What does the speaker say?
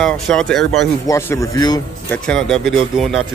Shout out to everybody who's watched the review. That channel, that video is doing not too